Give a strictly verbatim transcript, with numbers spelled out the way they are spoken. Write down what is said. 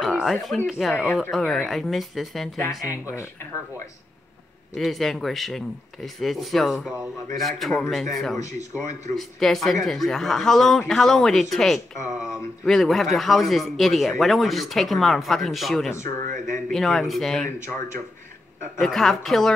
Uh, I think, yeah, oh, all right, I missed the sentencing, but in her voice. It is anguishing because it's so Well, first of all, I mean, I can understand what she's going through. That sentence, how, how long, how long would it take? Um, Really, we have to house this idiot. Why don't we just take him out and fucking shoot him? You know what I'm saying? In charge of, uh, The cop killer.